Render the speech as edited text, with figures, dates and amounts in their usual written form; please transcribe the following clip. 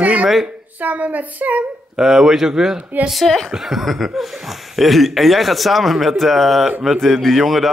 Niet mee? Samen met Sam. Hoe heet je ook weer? Jesse. En jij gaat samen met die jongen daar.